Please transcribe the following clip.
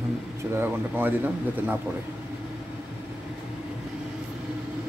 চুলার আগুনটা কমাই দিলাম যাতে না পড়ে।